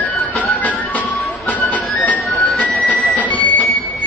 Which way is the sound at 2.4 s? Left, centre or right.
Centre.